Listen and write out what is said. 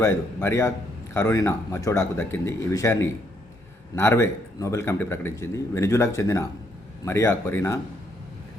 25 Mariya Carolina మచోడాకు దక్కింది. ఈ విషయాన్ని Norway Nobel committee ప్రకటించింది. వెనిజులాకు చెందిన మరియా కొరీనా.